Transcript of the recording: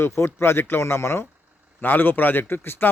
Fourth ప్రాజెక్ట్లో ఉన్నాం మనం. నాలుగో ప్రాజెక్టు కృష్ణా.